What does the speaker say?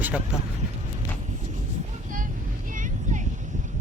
शकता.